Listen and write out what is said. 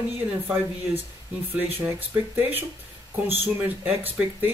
Year and 5 years inflation expectation, consumer expectation.